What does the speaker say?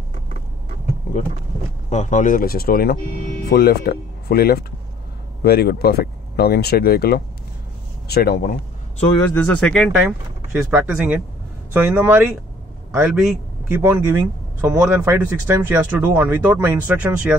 Good. Now leave the clutch slowly now. Full left, fully left. Very good, perfect. Now again straight the vehicle. Straight down. So viewers, this is the second time she is practicing it. So in the mari, I'll be keep on giving. So more than 5 to 6 times she has to do, and without my instructions she has